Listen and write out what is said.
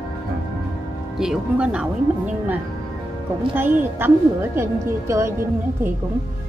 Chịu không có nổi mà, nhưng mà cũng thấy tắm rửa cho Vinh thì cũng.